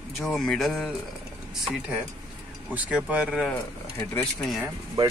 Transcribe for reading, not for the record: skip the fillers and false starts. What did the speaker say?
जो middle seat है उसके ऊपर हेडरेस्ट नहीं है, बट।